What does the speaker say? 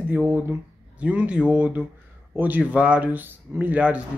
Diodo, de um diodo ou de vários milhares de